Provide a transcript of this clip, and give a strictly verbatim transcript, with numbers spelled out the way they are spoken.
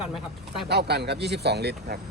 กันไหมครับใต้เบาะ เท่ากันครับ ยี่สิบสอง ลิตรครับ